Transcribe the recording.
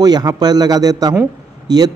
यहाँ पर लगा देता हूँ। ये।